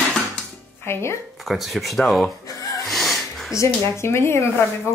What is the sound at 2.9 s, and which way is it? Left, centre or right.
Music, centre.